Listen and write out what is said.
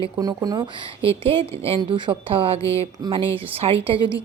কোনো কোনো এতে 2 সপ্তাহ আগে, মানে শাড়িটা যদি।